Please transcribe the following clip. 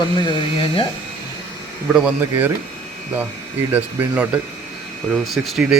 വന്നു കഴിഞ്ഞ് കഴിഞ്ഞാൽ ഇവിടെ വന്ന് കയറി ഇതാ ഈ ഡസ്റ്റ്ബിന്നിലോട്ട് ഒരു 60 ഡേ.